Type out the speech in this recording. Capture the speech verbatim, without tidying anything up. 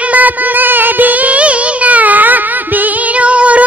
نبينا بنور.